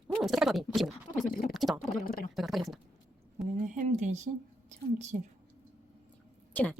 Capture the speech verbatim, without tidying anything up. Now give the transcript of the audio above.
음, 진짜 색깔 조합이 진짜. 저희가 급하게 했습니다. 우리는 햄 대신 참치로. 튀네.